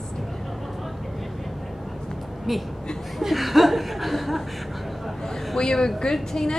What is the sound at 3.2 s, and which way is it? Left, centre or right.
Speech, centre.